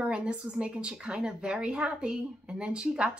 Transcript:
And this was making Shekinah very happy. And then she got